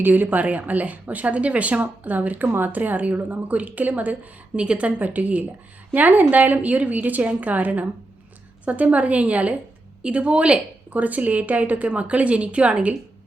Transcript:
വീഡിയോയിൽ പറയാം അല്ലേ. പക്ഷെ അതിന്റെ വിഷമം അത് അവർക്ക് മാത്രമേ അറിയുള്ളൂ. നമുക്കൊരിക്കലും അത് നികത്താൻ പറ്റുകയില്ല. ഞാൻ എന്തായാലും ഈ ഒരു വീഡിയോ ചെയ്യാൻ കാരണം സത്യം പറഞ്ഞു കഴിഞ്ഞാൽ ഇതുപോലെ കുറച്ച് ലേറ്റായിട്ടൊക്കെ മക്കൾ ജനിക്കുകയാണെങ്കിൽ